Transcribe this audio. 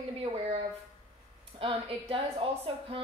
To be aware of. It does also come